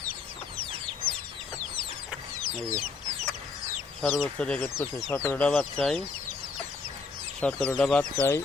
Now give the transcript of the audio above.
এই যে সর্বোচ্চ রেকর্ড করছে 17টা বাচ্চাই, 17টা বাচ্চাই।